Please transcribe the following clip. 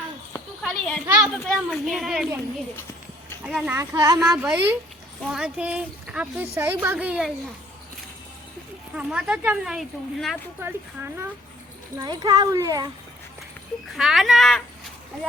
તું ખાલી હેડ. હા, આપણે પેલા મંદિરે જઈને. અરે ના ખરા માં ભાઈ, ત્યાંથી આપણી સહી બગડી જાય છે. આમાં તો ચમ નહીં તું? ના, તું ખાલી ખાના. નહીં ખાવું લે. તું ખાના.